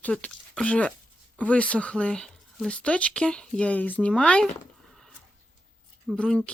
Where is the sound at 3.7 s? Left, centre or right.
Left.